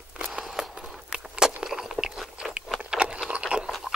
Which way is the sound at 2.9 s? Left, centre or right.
Centre.